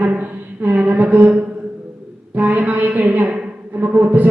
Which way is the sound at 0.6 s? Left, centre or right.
Right.